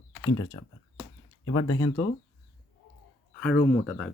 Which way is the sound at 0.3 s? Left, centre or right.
Centre.